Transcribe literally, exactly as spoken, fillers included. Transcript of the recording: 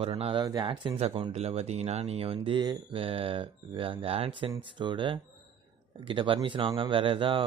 போகிறோன்னா, அதாவது ஆட்சென்ஸ் அக்கௌண்ட்டில் பார்த்தீங்கன்னா நீங்கள் வந்து அந்த ஆட்சென்ஸோட கிட்ட பர்மிஷன் வாங்காமல் வேறு எதாவது.